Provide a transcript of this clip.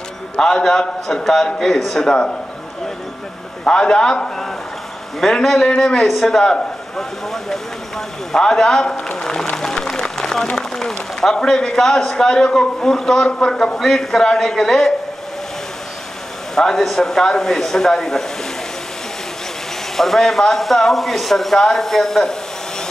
आज आप सरकार के हिस्सेदार, आज आप निर्णय लेने में हिस्सेदार, आज आप अपने विकास कार्यों को पूर्ण तौर पर कंप्लीट कराने के लिए आज इस सरकार में हिस्सेदारी रखते हैं। और मैं ये मानता हूं कि सरकार के अंदर।